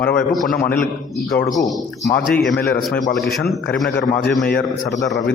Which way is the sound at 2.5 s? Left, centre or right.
Left.